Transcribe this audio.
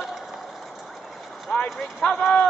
Side recover!